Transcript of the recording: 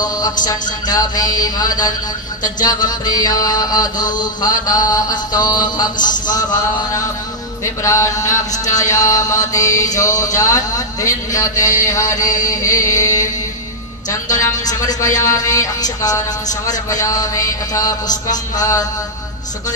अक्षण्डमे मदन् तज्जवप्रिया अदुःखता अस्तोखपुष्पवान विप्रान्नभिष्टयामतेजो जान्वेन्द्रते हरेः। चन्दनं समर्पयामि, अक्षतानं समर्पयामि। अथ पुष्पं।